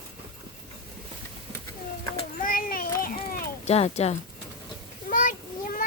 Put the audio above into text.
มาไหนเอ่ย จ้าจ้า เมื่อกี้